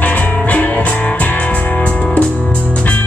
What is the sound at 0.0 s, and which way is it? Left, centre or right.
Music, left.